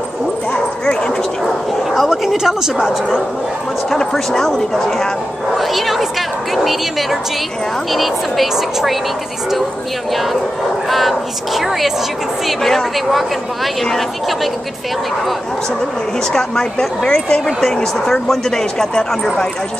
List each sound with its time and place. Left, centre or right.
0.5 s bow-wow: centre
1.4 s bow-wow: centre
3.9 s a woman's voice: centre
10.9 s speech: centre
16.3 s speech: centre